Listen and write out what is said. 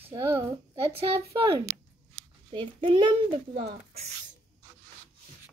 So let's have fun with the Numberblocks.